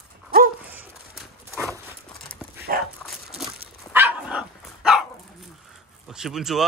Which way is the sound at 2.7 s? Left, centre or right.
Right.